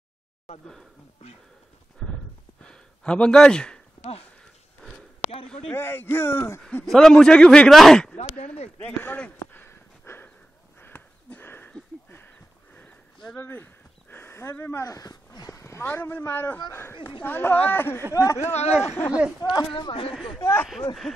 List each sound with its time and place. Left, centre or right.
2.0 s clip-clop: centre
2.6 s a sound: centre
5.8 s speech: left
6.9 s a man's voice: centre
7.7 s speech: centre
8.0 s speech: left
9.7 s a sound: left
13.4 s a sound: left
14.9 s a sound: left
15.8 s speech: left
18.1 s speech: left
18.8 s speech: left
19.1 s speech: centre
20.6 s speech: centre